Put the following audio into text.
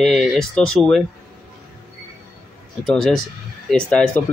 Esto sube, entonces está esto.